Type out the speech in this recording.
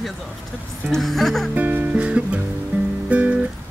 Hier so auf Tipps.